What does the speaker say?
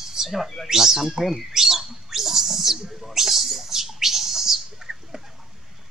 Là khám thêm.